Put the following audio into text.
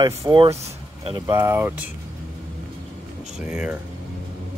4th at about, let's see here,